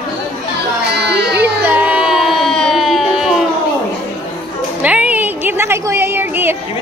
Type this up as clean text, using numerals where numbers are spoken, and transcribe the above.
Ethan! Mary, give na kay Kuya your gift.